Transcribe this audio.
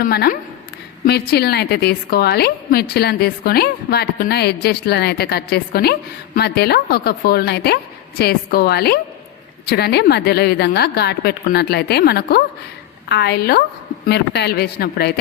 మనం మిర్చీలను అయితే తీసుకోవాలి. మిర్చీలను తీసుకొని వాటికి ఉన్న ఎడ్జస్ట్లను అయితే కట్ చేసుకొని మధ్యలో ఒక ఫోల్డ్ని అయితే చేసుకోవాలి. చూడండి, మధ్యలో ఈ విధంగా ఘాటు పెట్టుకున్నట్లయితే మనకు ఆయిల్లో మిరపకాయలు వేసినప్పుడు అయితే